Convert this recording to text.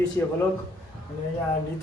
છીએ વ્લોગ અને અહીંયા.